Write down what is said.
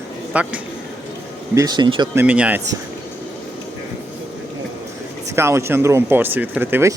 Так, більше нічого не міняється. Цікаво, чи на другому поверсі відкритий вихід.